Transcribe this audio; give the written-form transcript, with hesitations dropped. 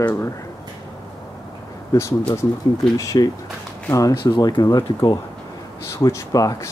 This one doesn't look in good shape. This is like an electrical switch box.